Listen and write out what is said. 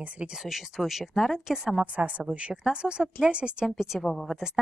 Среди существующих на рынке самовсасывающих насосов для систем питьевого водоснабжения.